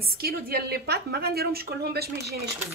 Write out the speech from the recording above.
نص كيلو ديال les pâtes ما غنديرهمش كلهم باش ما يجينيش.